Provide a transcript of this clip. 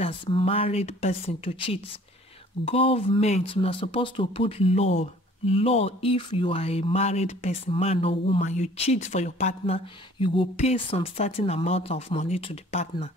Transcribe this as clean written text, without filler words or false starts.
As married person to cheat. Government una suppose to put law. If you are a married person, man or woman, you cheat for your partner, you go pay some certain amount of money to the partner.